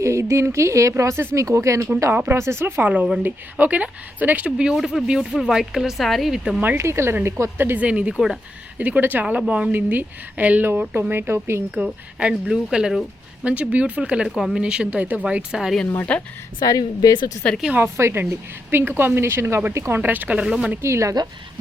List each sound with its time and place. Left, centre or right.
0.0 s speech: right
1.5 s speech: right
2.8 s a woman's voice: right
4.7 s speech: centre
6.7 s speech: right
7.8 s a woman's voice: centre
12.2 s speech: centre
13.4 s a woman's voice: centre
16.1 s speech: centre
16.6 s speech: left
17.9 s speech: right
20.4 s speech: centre
20.8 s speech: right